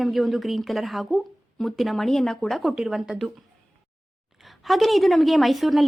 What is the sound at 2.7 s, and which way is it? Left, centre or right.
Speech, centre.